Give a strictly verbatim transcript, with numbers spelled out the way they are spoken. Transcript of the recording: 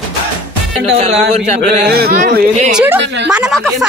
చూడు, మనం ఒక.